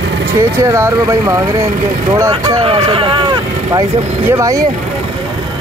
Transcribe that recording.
6-6 हज़ार रुपये भाई मांग रहे हैं इनके। जोड़ा अच्छा है माशाल्लाह। भाई से ये भाई है।